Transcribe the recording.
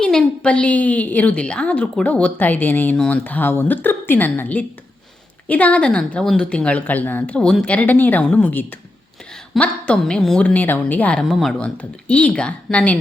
ನೆನಪಲ್ಲಿ ಇರುವುದಿಲ್ಲ, ಆದರೂ ಕೂಡ ಓದ್ತಾ ಇದ್ದೇನೆ ಎನ್ನುವಂತಹ ಒಂದು ತೃಪ್ತಿ ನನ್ನಲ್ಲಿತ್ತು. ಇದಾದ ನಂತರ ಒಂದು ತಿಂಗಳು ಕಳೆದ ನಂತರ ಎರಡನೇ ರೌಂಡ್ ಮುಗೀತು. ಮತ್ತೊಮ್ಮೆ ಮೂರನೇ ರೌಂಡಿಗೆ ಆರಂಭ ಮಾಡುವಂಥದ್ದು. ಈಗ ನಾನೇನು.